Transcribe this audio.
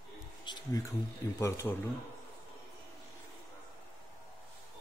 İşte Büyük Hun İmparatorluğu.